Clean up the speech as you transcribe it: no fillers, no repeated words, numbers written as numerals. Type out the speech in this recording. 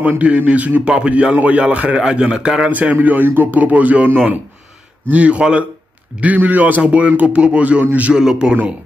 Xamante ni suñu papa ji, yàlla na ko Yàlla xare àjjana, 45 millions yi nga ko proposé woon noonu, ñii xoola 10 millions sax boo leen ko proposé woon ñu joué le porno.